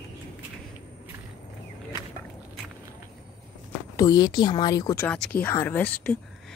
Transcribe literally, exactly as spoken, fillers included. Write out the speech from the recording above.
तो ये थी हमारी कुछ आज की हार्वेस्ट।